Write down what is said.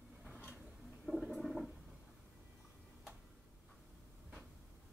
(no speech)